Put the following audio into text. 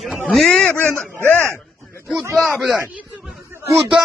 Не, блин, куда, блядь? Куда?